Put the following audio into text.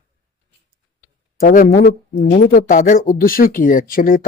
তাদের মূলত তাদের উদ্দেশ্য কি অ্যাকচুয়ালি?